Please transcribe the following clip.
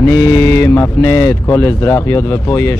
אני מפנה את כל אזרח, היות ופה יש